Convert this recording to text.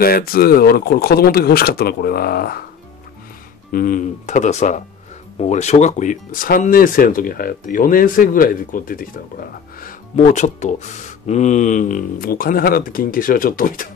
やつ。俺これ子供の時欲しかったな、これな。うん。たださ、もう俺小学校3年生の時に流行って、4年生ぐらいでこう出てきたのかな。もうちょっと、お金払って金消しはちょっとみたい。